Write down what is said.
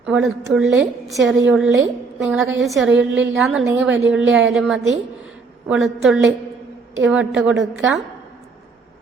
വെളുത്തുള്ളി, ചെറിയുള്ളി, നിങ്ങളെ കയ്യിൽ ചെറിയുള്ളി ഇല്ലാന്നുണ്ടെങ്കിൽ വലിയുള്ളി ആയാലും മതി. വെളുത്തുള്ളി ഇവ ഇട്ട് കൊടുക്കുക.